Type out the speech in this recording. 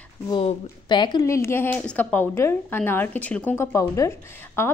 वो पैक ले लिया है, इसका पाउडर, अनार के छिलकों का पाउडर। आप।